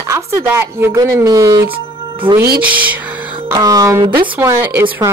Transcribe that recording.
After that, you're gonna need bleach. This one is from